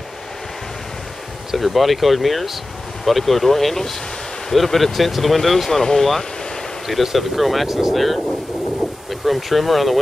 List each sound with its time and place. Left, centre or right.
1.6 s speech: centre
5.8 s speech: centre
6.9 s speech: centre
7.6 s speech: centre
7.9 s speech: centre